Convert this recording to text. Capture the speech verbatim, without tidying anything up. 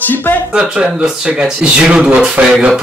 Cipę? Zacząłem dostrzegać źródło twojego.